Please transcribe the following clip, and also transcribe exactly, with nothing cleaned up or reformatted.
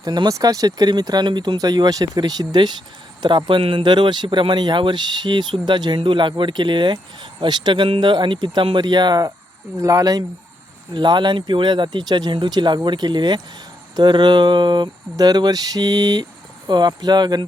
तर नमस्कार शेतकरी मित्रांनो, मी तुमचा युवा शेतकरी सिद्धेश. तर आपण दरवर्षीप्रमाणे ह्यावर्षीसुद्धा झेंडू लागवड केलेली आहे. अष्टगंध आणि पितांबर या लाल आणि लाल आणि पिवळ्या जातीच्या झेंडूची लागवड केलेली आहे. तर दरवर्षी आपला गण.